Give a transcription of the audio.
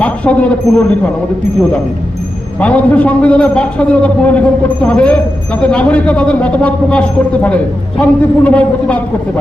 বাক স্বাধীনতা পুনর্লিখন আমাদের তৃতীয় দাবি। বাংলাদেশের সংবিধানে বাক স্বাধীনতা পুনর্লিখন করতে হবে, যাতে নাগরিকরা তাদের মতামত প্রকাশ করতে পারে, শান্তিপূর্ণভাবে প্রতিবাদ করতে পারে।